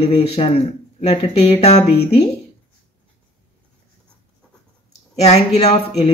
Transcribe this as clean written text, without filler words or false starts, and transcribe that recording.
Elevation. Let theta be the angle of